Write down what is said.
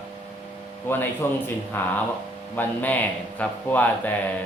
เพราะว่าในช่วงสิงหาวันแม่ครับเพราะว่าแต่